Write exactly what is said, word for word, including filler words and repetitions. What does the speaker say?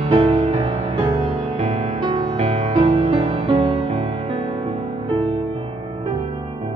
(no speech)